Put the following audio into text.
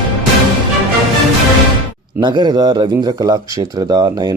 ನಗರದ ರವೀಂದ್ರ ಕಲಾಕ್ಷೇತ್ರದ ನಯನ.